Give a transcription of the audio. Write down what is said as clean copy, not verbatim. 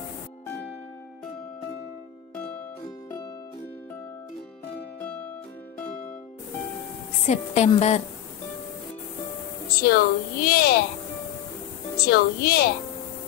September. 9月，9月。